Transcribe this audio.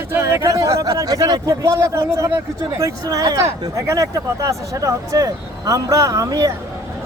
এখানে ফুটবলে ফলো করার কিছু নেই। কিছু নাই। এখানে একটা কথা আছে, সেটা হচ্ছে আমি।